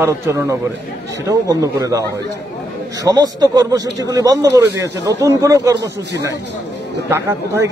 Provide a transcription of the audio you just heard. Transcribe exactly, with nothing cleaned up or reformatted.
ভারতচন্দ্রনগরে, সেটাও বন্ধ করে দেওয়া হয়েছে। সমস্ত কর্মসূচিগুলি বন্ধ করে দিয়েছে, নতুন কোনো কর্মসূচি নাই। তো টাকা কোথায়?